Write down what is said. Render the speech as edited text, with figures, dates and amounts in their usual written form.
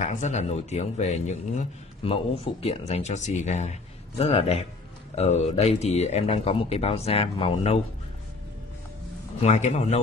Hãng rất là nổi tiếng về những mẫu phụ kiện dành cho xì gà rất là đẹp. Ở đây thì em đang có một cái bao da màu nâu. Ngoài cái màu nâu.